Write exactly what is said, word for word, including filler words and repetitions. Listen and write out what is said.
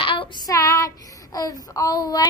Outside of all.